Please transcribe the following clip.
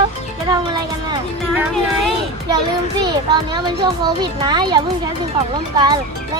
จะทำอะไรกันน่ะ น้ำไง อย่าลืมสิ ตอนนี้มันช่วงโควิดนะ อย่าเพิ่งใช้สิ่งของร่วมกันและ